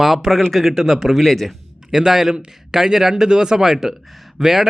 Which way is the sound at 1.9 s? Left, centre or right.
Centre.